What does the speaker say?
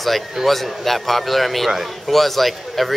Like, it wasn't that popular. I mean, Right. It was like every